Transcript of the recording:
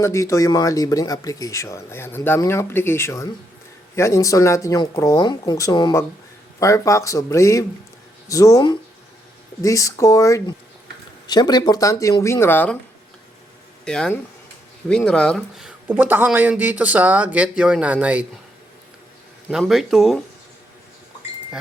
Na dito yung mga libreng application. Ayan, ang dami niyang application. Ayan, install natin yung Chrome. Kung gusto mo mag Firefox o Brave, Zoom, Discord. Siyempre, importante yung WinRAR. Ayan, WinRAR. Pupunta ka ngayon dito sa Get Your Nanite. Number 2.